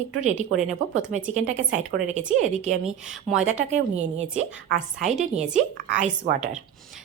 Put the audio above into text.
একটু রেডি করে নেব। প্রথমে চিকেনটাকে সাইড করে রেখেছি, এদিকে আমি ময়দাটাকেও নিয়ে নিয়েছি, আর সাইডে নিয়েছি আইস ওয়াটার।